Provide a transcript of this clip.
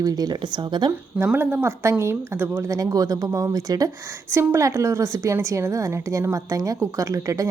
വീഡിയോയിലോട്ട് സ്വാഗതം. നമ്മളിന്ന് മത്തങ്ങയും അതുപോലെ തന്നെ ഗോതമ്പ് മാവും വെച്ചിട്ട് സിമ്പിളായിട്ടുള്ള ഒരു റെസിപ്പിയാണ് ചെയ്യുന്നത്. അതിനായിട്ട് ഞാൻ മത്തങ്ങ കുക്കറിലിട്ടിട്ട്